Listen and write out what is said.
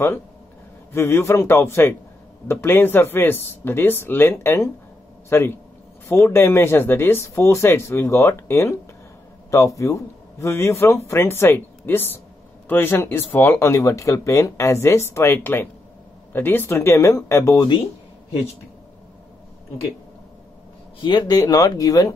If you view from top side, the plane surface, that is length and sorry, four dimensions, that is four sides we got in top view. If you view from front side, this projection is fall on the vertical plane as a straight line, that is 20 mm above the HP. Okay, here they not given.